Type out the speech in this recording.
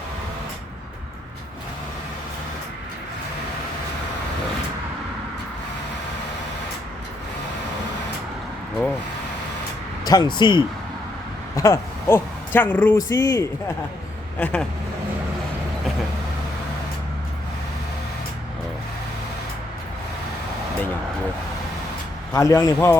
โอ้ ช่างซี่ โอ้ ช่างรูซี่ โอ้ ได้หยังอยู่ ผ้าเหลืองนี่พ่